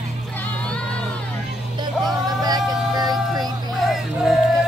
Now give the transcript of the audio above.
That thing on the back is very creepy.